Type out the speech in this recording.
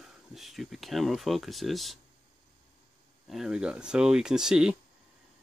The stupid camera focuses. There we go. So you can see.